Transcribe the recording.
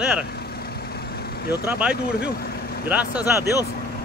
Galera, eu trabalho duro, viu? Graças a Deus.